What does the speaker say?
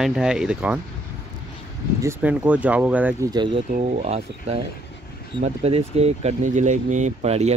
है इरकॉन। जिस फ्रेंड को जॉब वगैरह की ज़रूरत हो आ सकता है। मध्य प्रदेश के कटनी ज़िले में पड़िया।